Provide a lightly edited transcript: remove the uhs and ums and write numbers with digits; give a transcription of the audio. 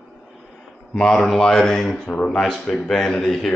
Modern lighting, a nice big vanity here.